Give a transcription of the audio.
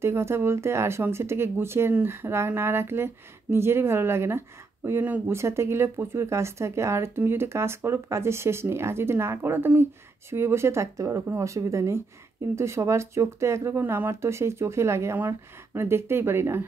সত্যি কথা বলতে। আর সংসারটাকে গুছিয়ে না রাখলে নিজেরই ভালো লাগে না, ওই জন্য গুছাতে গেলে প্রচুর কাজ থাকে। আর তুমি যদি কাজ করো কাজের শেষ নেই, আর যদি না করো তুমি শুয়ে বসে থাকতে পারো, কোনো অসুবিধা নেই। কিন্তু সবার চোখ তো একরকম না, আমার তো সেই চোখে লাগে, আমার মানে দেখতেই পারি না।